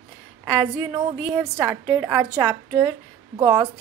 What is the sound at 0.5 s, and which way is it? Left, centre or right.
A woman's voice, centre.